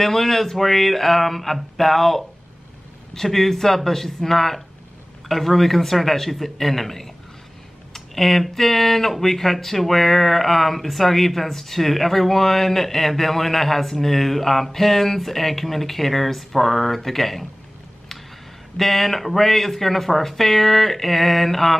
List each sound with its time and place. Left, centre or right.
0.0 s speech: centre
18.8 s speech: centre